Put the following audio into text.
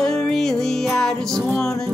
Really, I just wanna.